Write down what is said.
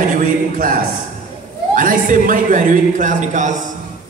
Graduating class. And I say my graduating class because